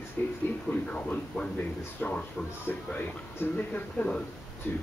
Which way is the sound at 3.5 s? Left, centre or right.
Left.